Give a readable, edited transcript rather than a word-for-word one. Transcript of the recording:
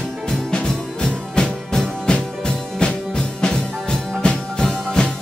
(no speech)